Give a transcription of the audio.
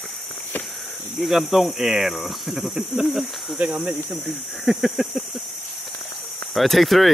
Lagi gantung L. Bukan ngambil isem B. Alright, take three.